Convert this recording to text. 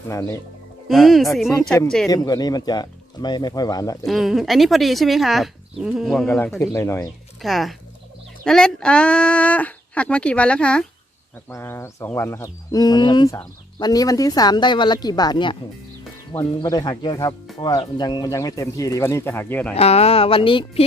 ขนาดนี้ สีม่วงชัดเจน เข้มกว่านี้มันจะไม่ค่อยหวานละ อันนี้พอดีใช่ไหมคะ ครับ ม่วงกำลังขึ้นหน่อย ค่ะนั่นเล็ดหักมากี่วันแล้วคะ ๆหักมา2 วันนะครับวันนี้วันที่3 วันนี้วันที่3ได้วันละกี่บาทเนี่ย มันไม่ได้หักเยอะครับ เพราะว่ามันยังไม่เต็มที่ดีวันนี้จะหักเยอะหน่อย วันนี้พริก